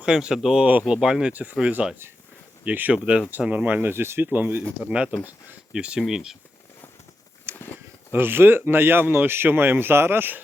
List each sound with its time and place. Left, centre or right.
0.0 s speech: centre
0.6 s speech: right
0.9 s speech: centre
1.3 s speech: right
2.6 s speech: right
2.9 s speech: centre
3.5 s speech: right
4.8 s speech: centre
7.5 s a sound: right
8.1 s speech: right